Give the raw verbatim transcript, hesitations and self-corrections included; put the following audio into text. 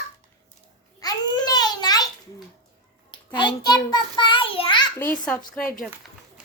అన్నీ అయినాయి. Thank you. Papaya. Please subscribe చెప్పు.